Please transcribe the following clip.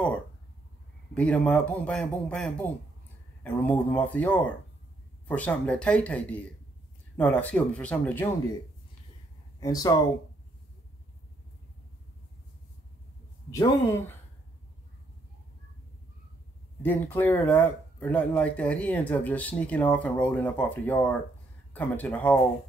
Beat him up, boom, bam, boom, bam, boom, and removed him off the yard for something that TayTay did. No, excuse me, for something that June did. And so June didn't clear it up or nothing like that. He ends up just sneaking off and rolling up off the yard, coming to the hole.